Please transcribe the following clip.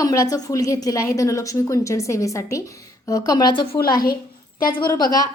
कमळाचं फूल घेतलेलं आहे धनलक्ष्मी कुंचन सेवेसाठी. कमळाचं फूल आहे. त्याचबरोबर बघा.